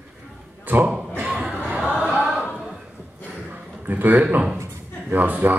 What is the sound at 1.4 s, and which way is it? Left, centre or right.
Choir, right.